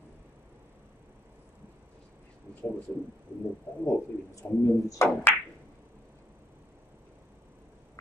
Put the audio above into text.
쳐보세요. 뭐 다른 거 없어요. 그냥 전면도 지면.